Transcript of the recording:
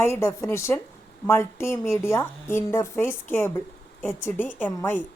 High definition multimedia interface cable, HDMI.